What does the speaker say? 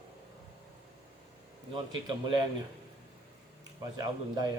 นอนคิดกับมื้อแลงเนี่ย ว่าจะเอารุ่นใด